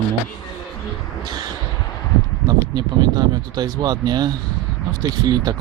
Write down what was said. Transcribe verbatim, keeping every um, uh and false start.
Nawet nie pamiętałem, jak tutaj jest ładnie, a w tej chwili tak.